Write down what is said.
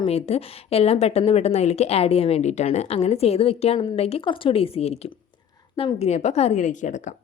സമയത്ത് എല്ലാം പെട്ടെന്ന് പെട്ടെന്ന് അതിലേക്ക് ആഡ് ചെയ്യാൻ വേണ്ടിയിട്ടാണ്. അങ്ങനെ ചെയ്ത് വെക്കുകയാണെന്നുണ്ടെങ്കിൽ കുറച്ചുകൂടി ഈസി ആയിരിക്കും. നമുക്കിനി അപ്പോൾ കറിയിലേക്ക് കിടക്കാം.